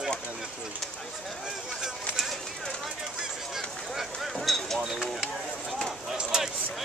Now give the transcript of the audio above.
Walk down there too. 1-0. Uh-oh.